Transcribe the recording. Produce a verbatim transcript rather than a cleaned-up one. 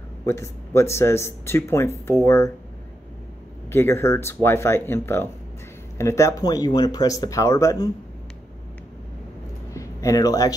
with what says two point four gigahertz Wi-Fi info. And at that point you want to press the power button and it'll actually